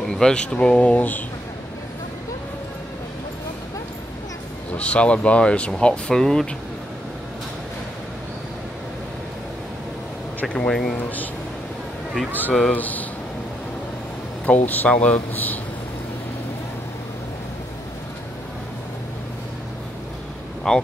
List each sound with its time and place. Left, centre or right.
0.1 s speech: centre
4.7 s speech: left
10.7 s speech: centre
11.0 s speech: left
12.3 s speech: left
14.4 s speech: left
20.7 s speech: centre